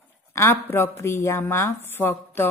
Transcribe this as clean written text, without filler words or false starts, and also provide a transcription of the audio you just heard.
આ પ્રક્રિયામાં ફક્ત.